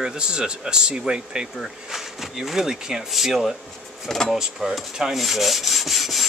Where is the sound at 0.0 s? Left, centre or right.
Centre.